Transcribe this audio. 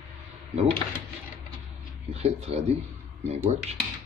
دروك الخيط غادي ما يقعدش.